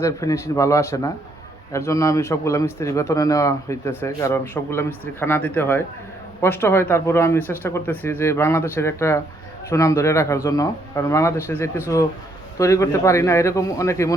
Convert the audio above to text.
Finishing ভালো আসে না, এর জন্য আমি সবগুলো মিস্ত্রি বেতনে নেওয়া হইতেছে, কারণ সবগুলো মিস্ত্রি খানা দিতে হয়, কষ্ট হয়। তারপরেও আমি চেষ্টা করতেছি যে বাংলাদেশের একটা সুনাম ধরে রাখার জন্য, কারণ বাংলাদেশে যে কিছু তৈরি করতে পারি না এরকম অনেকেই।